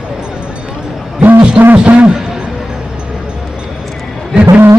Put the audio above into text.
Vimos cómo están deprimidos.